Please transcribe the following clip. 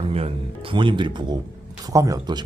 장면 부모님들이 보고 소감이 어떠신?